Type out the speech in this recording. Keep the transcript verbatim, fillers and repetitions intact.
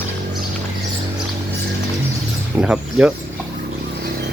นะครับ เยอะ